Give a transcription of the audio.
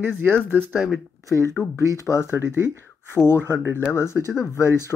Is yes, this time it failed to breach past 33,400 levels, which is a very strong.